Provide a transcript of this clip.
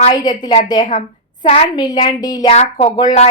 1000-ൽ അദ്ദേഹം San Millan de la Cogolla